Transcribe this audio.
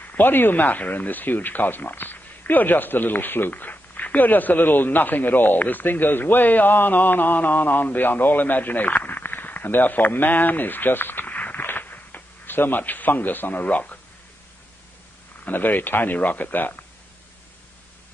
What do you matter in this huge cosmos? You're just a little fluke. You're just a little nothing at all. This thing goes way on, on, on, on, on beyond all imagination. And therefore man is just so much fungus on a rock. And a very tiny rock at that.